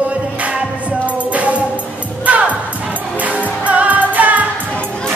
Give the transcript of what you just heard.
The night is over. Alright.